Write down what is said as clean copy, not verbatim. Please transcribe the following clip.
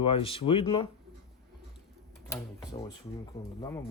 Сподіваюсь, видно. А ні, це ось увімкнено, да, мабуть.